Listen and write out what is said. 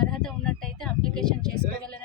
అర్హత ఉన్నట్టయితే అప్లికేషన్ చేసుకోగలరు.